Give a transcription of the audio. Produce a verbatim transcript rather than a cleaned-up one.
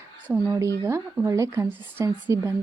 So ನೋಡಿ, ಈಗ ಒಳ್ಳೆ ಕನ್ಸಿಸ್ಟೆನ್ಸಿ ಬಂದಿದೆ.